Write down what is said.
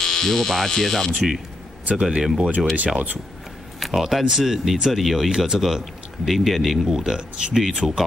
你如果把它接上去，这个联播就会消除。哦，但是你这里有一个这个0.05的滤除高。